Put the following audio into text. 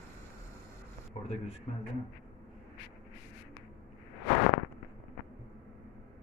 Orada gözükmez değil mi?